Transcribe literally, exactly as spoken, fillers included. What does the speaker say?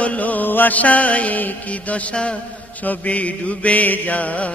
হলো আশা, এ কি দশা, সবই ডুবে যায়।